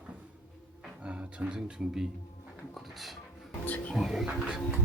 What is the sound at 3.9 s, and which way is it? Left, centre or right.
Speech, centre.